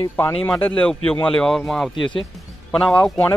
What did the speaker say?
પાણી માટે જ ઉપયોગમાં લેવામાં આવતી હશે. પણ આ વાવ કોને